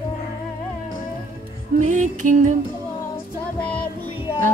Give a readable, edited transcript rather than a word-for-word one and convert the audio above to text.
Making the